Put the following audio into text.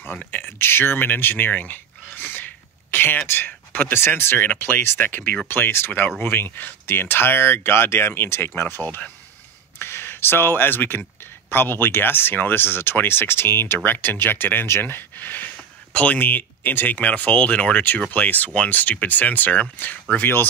On German engineering. Can't put the sensor in a place that can be replaced without removing the entire goddamn intake manifold. So, as we can probably guess, you know, this is a 2016 direct injected engine. Pulling the intake manifold in order to replace one stupid sensor reveals